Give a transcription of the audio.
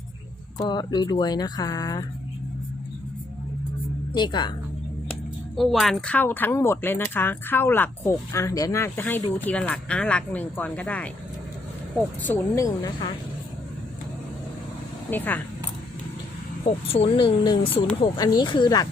ก็รวยๆนะคะ นี่ค่ะ เมื่อวานเข้าทั้งหมดเลยนะคะ เข้าหลัก6อ่ะเดี๋ยวนาคจะให้ดูทีละหลักอ่ะหลักหนึ่งก่อนก็ได้601นะคะ นี่ค่ะ 601 106อันนี้คือหลัก